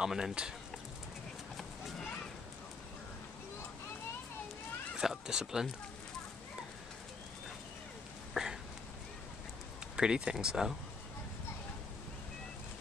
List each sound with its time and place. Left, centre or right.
0.0 s speech: centre
1.6 s clip-clop: centre
4.9 s speech: centre
8.4 s a sound: centre
9.9 s speech: centre